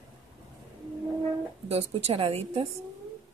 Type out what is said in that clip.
2 cucharaditas.